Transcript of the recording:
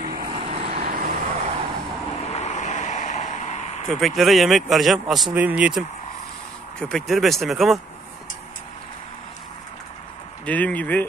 Köpeklere yemek vereceğim. Asıl benim niyetim köpekleri beslemek ama dediğim gibi.